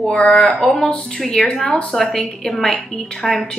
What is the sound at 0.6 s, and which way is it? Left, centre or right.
Speech, centre.